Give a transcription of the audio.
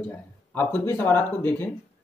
है। आप खुद भी सवालात को देखें।